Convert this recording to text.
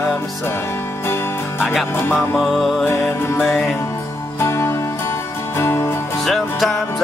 My side. I got my mama and the man. Sometimes.